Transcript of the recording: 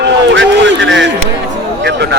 Head করেছিলেন, কিন্তু না।